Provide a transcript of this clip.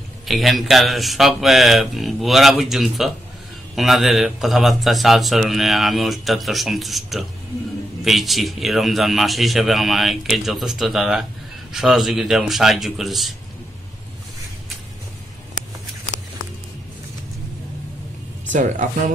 এখানকার সব বুয়ারা পর্যন্ত ওনাদের কথাবার্তা চালচলনে আমি অত্যন্ত সন্তুষ্ট পেয়েছি। এই রমজান মাস হিসেবে আমাকে যথেষ্ট তারা সহযোগিতা এবং সাহায্য করেছে। স্যার, আপনার।